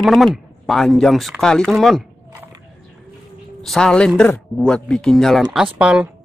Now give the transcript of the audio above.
Teman-teman, panjang sekali teman-teman. Salender buat bikin jalan aspal.